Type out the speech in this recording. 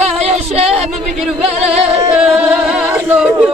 Yaşem bigir vere.